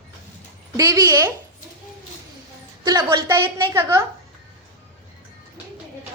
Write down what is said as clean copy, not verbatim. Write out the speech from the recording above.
देवी आहे, तुला बोलता येत नाही का ग?